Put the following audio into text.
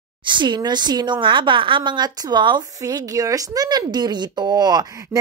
Sino-sino nga ba ang mga 12 figures na nandirito?